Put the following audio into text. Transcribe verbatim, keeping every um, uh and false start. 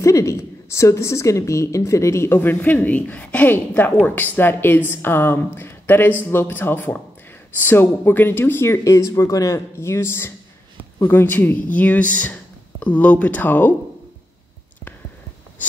Infinity. So this is going to be infinity over infinity. Hey, that works. That is um, that is L'Hopital form. So what we're going to do here is we're going to use we're going to use L'Hopital.